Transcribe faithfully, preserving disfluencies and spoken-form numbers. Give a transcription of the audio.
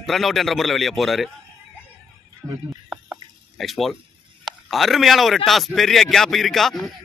Run out என்ற முறையில் வெளியே போறாரு. நெக்ஸ்ட் பால், அருமையான ஒரு டாஸ். பெரிய கேப் இருக்கா?